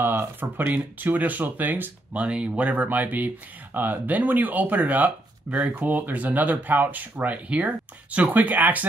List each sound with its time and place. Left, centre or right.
0.0 s speech: right